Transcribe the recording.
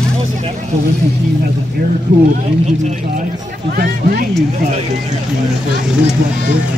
So this machine has an air-cooled engine inside. In fact, being inside this machine is like a little black book.